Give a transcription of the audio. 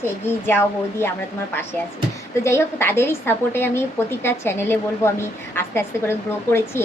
এগিয়ে যাও বৌদি, আমরা তোমার পাশে আছি। তো যাই হোক, তাদেরই সাপোর্টে আমি প্রতিটা চ্যানেলে বলবো আমি আস্তে আস্তে করে গ্রো করেছি।